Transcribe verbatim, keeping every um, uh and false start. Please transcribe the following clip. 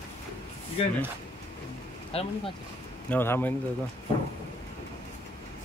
Harmonium कहाँ छ? No, harmonium त।